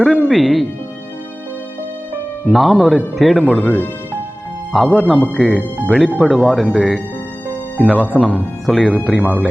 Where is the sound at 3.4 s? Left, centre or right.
Centre.